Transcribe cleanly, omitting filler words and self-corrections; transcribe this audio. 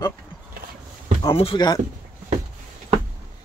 Oh, almost forgot.